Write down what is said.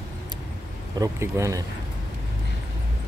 Rukki gwene.